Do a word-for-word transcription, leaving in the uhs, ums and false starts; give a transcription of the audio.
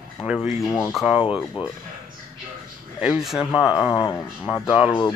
whatever you wanna call it. But ever since my um my daughter was